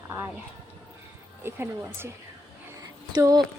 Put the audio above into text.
আর এখানেও আছে। তো।